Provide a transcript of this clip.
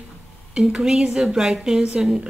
Increase the brightness and